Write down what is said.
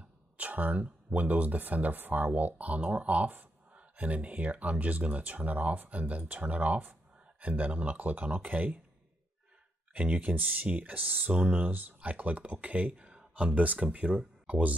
Turn Windows Defender Firewall on or off. And in here, I'm just gonna turn it off and then turn it off. And then I'm gonna click on OK. And you can see as soon as I clicked OK on this computer, I was